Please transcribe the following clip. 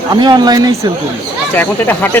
আমি অনলাইনেই সেল করি। আচ্ছা, এখন তো এটা হাটে।